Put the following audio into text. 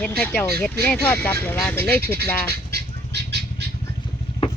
ห็นเขาเจ้าเฮ็ดอยู่ในโทรศัพท์แล้วว่าก็เลยคิดว่า